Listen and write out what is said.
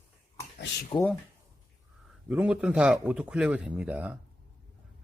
하시고, 이런 것들은 다 오토클레이브 됩니다.